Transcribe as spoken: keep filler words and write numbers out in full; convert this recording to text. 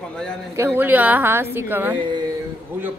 Que Julio, ajá, sí, cabal. Eh, Julio.